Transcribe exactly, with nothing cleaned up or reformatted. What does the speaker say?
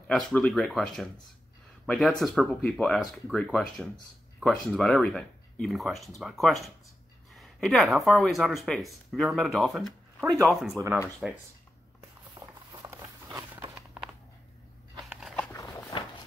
Ask really great questions. My dad says purple people ask great questions. Questions about everything, even questions about questions. Hey Dad, how far away is outer space? Have you ever met a dolphin? How many dolphins live in outer space?